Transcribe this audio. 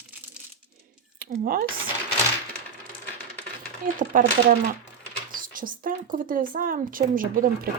Ось. І тепер беремо частинку, відрізаємо, чим вже будемо.